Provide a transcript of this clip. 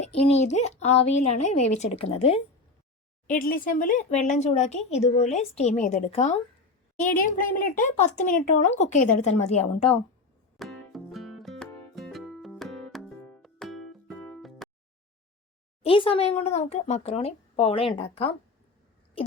ഇനി ഇത് ആവിയിലാണ് വേവിച്ചെടുക്കുന്നത്. ഇഡ്ഡലി ചെമ്പിൽ വെള്ളം ചൂടാക്കി ഇതുപോലെ സ്റ്റീം ചെയ്തെടുക്കാം. മീഡിയം ഫ്ലെയിമിലിട്ട് 10 മിനിറ്റോളം കുക്ക് ചെയ്തെടുത്താൽ മതിയാവും കേട്ടോ. ഈ സമയം കൊണ്ട് നമുക്ക് മക്രോണി പോള ഉണ്ടാക്കാം.